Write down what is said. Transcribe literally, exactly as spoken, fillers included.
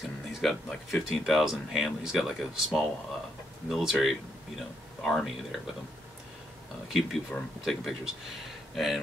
And he's got like fifteen thousand handlers. He's got like a small uh, military, you know, army there with him, uh, keeping people from taking pictures. And